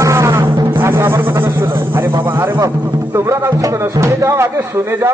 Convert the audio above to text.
আগে আমার কথাটা শোনো। আরে বাবা, আরে বাবা, তোমরা কাঁদছো কেন? শুনে যাও, আগে শুনে যাও।